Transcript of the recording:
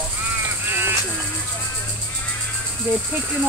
They're picking